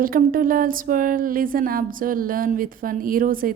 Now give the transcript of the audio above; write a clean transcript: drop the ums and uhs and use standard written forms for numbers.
Welcome to Lal's World. Listen, observe, learn with fun. ఈరోజు.